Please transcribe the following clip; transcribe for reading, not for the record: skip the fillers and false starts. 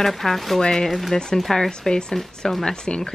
Gotta pack away this entire space and it's so messy and crazy.